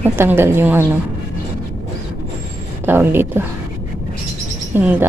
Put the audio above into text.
Matanggal yung ano, tawag dito, yung.